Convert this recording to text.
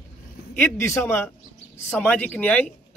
એ જ દિશામાં સામાજિક ન્યાય.